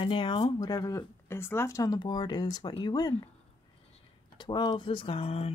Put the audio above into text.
Now, whatever is left on the board is what you win. 12 is gone.